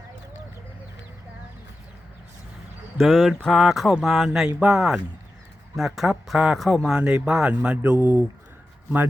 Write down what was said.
เดินพาเข้ามาในบ้าน นะครับ พาเข้ามาในบ้านมาดู มา